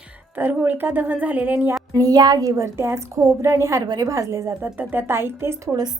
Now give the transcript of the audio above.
तर होळिका दहन झालेले आणि या आगीवर त्याच खोबरं आणि हरभरे भाजले जातात. तर त्या ताई तेच थोडंसं.